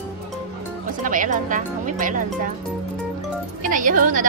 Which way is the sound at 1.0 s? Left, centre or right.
Right.